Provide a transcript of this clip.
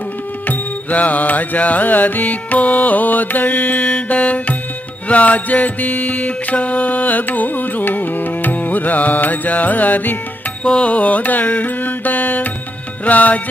రాజాది కోదండ రాజదీక్షా గురు రాజాది కోదండ రాజ.